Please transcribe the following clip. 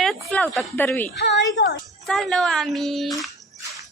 लावतात दरवी. चाललो आम्ही.